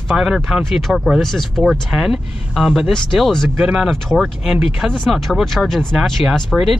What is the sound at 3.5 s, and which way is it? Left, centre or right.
Speech, centre.